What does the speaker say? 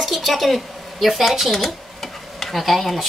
Keep checking your fettuccine, okay, and the